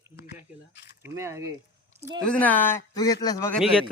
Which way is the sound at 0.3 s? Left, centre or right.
Left.